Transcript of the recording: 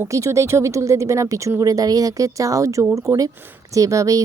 ও কিছুতেই ছবি তুলতে দিবে না, পিছন ঘুরে দাঁড়িয়ে থাকে। চাও জোর করে যেভাবেই।